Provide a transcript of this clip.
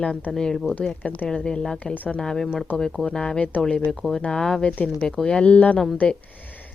ಅಂತಲೂ ಹೇಳ್ಬೋದು. ಯಾಕಂತ ಹೇಳಿದ್ರೆ ಎಲ್ಲ ಕೆಲಸ ನಾವೇ ಮಾಡ್ಕೋಬೇಕು, ನಾವೇ ತೊಳಿಬೇಕು, ನಾವೇ ತಿನ್ನಬೇಕು, ಎಲ್ಲ ನಮ್ಮದೇ.